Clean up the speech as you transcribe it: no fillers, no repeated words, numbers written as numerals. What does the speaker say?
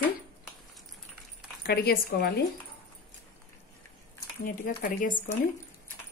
కడిగేసుకోవాలి. నీట్గా కడిగేసుకొని.